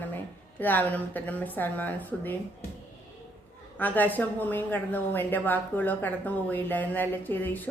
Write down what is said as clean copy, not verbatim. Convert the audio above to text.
പിതാവിനും പുത്രനും പരിശുദ്ധാത്മാവിനും സ്തുതി. ആകാശവും ഭൂമിയും കടന്നു പോകും, എന്റെ വാക്കുകളോ കടന്നു പോവുകയില്ല എന്നരുളിച്ചെയ്ത ഈശോ.